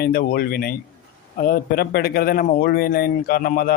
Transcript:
இந்த ஊழ்வினை. அதாவது பிறப்பெடுக்கிறதே நம்ம ஊழ்வினையின் காரணமாக தான்.